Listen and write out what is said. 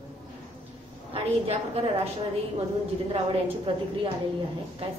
आणि ज्या प्रकारे राष्ट्रवादीमधून जितेंद्र आव्हाड यांची प्रतिक्रिया आलेली आहे, काय?